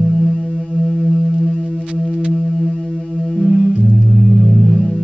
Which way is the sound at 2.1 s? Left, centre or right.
Right.